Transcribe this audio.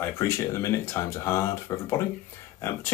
I appreciate at the minute times are hard for everybody.